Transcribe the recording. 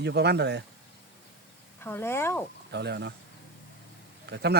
อายุประมาณเท่าไหร่ เฒ่าแล้ว เฒ่าแล้วเนาะ ก็ทำ